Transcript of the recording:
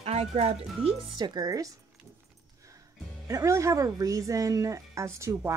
I grabbed these stickers. I don't really have a reason as to why.